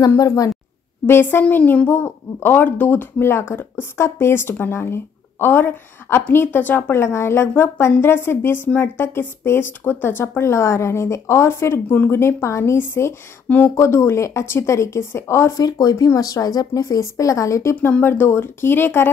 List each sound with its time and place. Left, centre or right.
0.2 s speech: left
1.0 s speech: left
15.5 s speech: left
17.7 s speech: centre
18.0 s speech: left